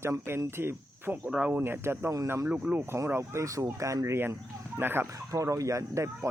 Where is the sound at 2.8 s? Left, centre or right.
Right.